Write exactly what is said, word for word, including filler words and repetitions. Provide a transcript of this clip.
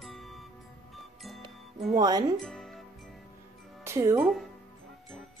One, two,